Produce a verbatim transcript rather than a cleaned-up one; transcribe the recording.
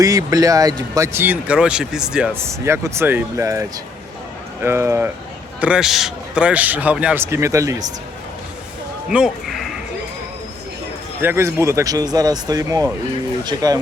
Блядь, батін, короче, піздець. Як оцей, блядь, е, треш, треш говнярський металіст. Ну, якось буде, так що зараз стоїмо і чекаємо.